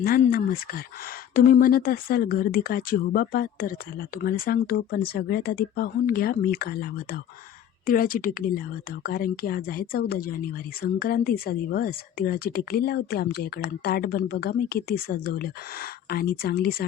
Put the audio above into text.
नमस्कार. तुम्ही म्हणत असाल गर्दी काची हो बापा, तर चला तुम्हाला सांगतो. पण सगळ्यात आधी पाहून घ्या मी का लावत आहो. तिळाची टिकली लावत आहो, कारण की आज आहे 14 जानेवारी, संक्रांतीचा दिवस. तिळाची टिकली लावते आमच्या इकडं. आणि ताट पण बघा मी किती सजवलं आणि चांगली.